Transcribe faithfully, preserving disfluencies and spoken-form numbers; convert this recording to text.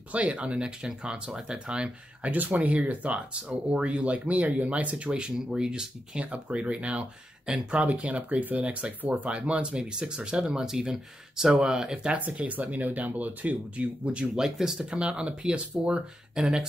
Play it on a next-gen console at that time? I just want to hear your thoughts. Or, or are you like me? Are you in my situation where you just you can't upgrade right now and probably can't upgrade for the next like four or five months, maybe six or seven months even? So uh, if that's the case, let me know down below too. Do you, would you like this to come out on the P S four and an